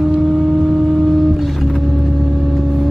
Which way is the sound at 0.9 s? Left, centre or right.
Left.